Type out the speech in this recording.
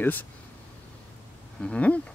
Ist.